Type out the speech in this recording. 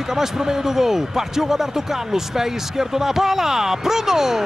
Fica mais pro meio do gol. Partiu Roberto Carlos, pé esquerdo na bola. Bruno!